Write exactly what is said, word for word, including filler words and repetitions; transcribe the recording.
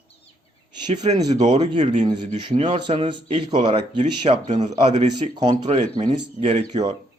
Şifrenizi doğru girdiğinizi düşünüyorsanız ilk olarak giriş yaptığınız adresi kontrol etmeniz gerekiyor.